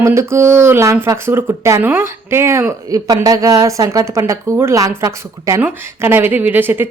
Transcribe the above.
ముందుకు long frocks కూడా కుట్టాను. అంటే ఈ పండగ సంక్రాంతి పండగకు కూడా లాంగ్ ఫ్రాక్స్ కుట్టాను. కానీ అవైతే వీడియోస్ అయితే.